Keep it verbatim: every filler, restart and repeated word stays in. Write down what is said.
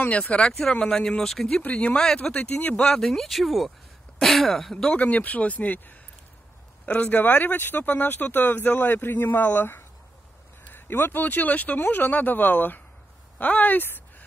У меня с характером, она немножко не принимает вот эти ни БАДы, ничего. Долго мне пришлось с ней разговаривать, чтобы она что-то взяла и принимала. И вот получилось, что мужу она давала айс.